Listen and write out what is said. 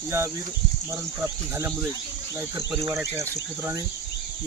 या वीर मरण प्राप्त झाल्यामुळे गायकर परिवाराच्या या सुपुत्राने.